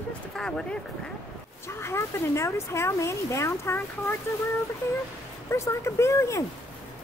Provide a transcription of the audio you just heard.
Justify whatever, right? Did y'all happen to notice how many Valentine cards there were over here? There's like a billion.